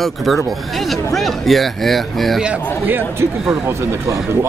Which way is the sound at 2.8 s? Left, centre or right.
Right.